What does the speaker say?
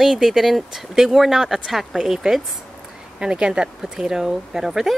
They were not attacked by aphids. And again, that potato bed over there.